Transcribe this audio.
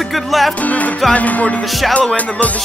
A good laugh to move the diving board to the shallow end and load the